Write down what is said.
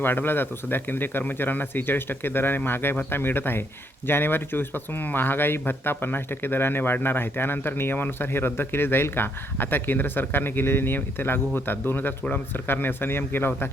वाढवला जातो. सध्या केंद्रीय कर्मचाऱ्यांना 46% दराने महागाई भत्ता मिळत आहे. जानेवारी 24पासून महागाई भत्ता 50% दराने वाढणार आहे. त्यानंतर नियमानुसार हे रद्द केले जाईल का? आता केंद्र सरकारने केलेले नियम इथे लागू होतात. 2016 सरकारने असा नियम केला होता.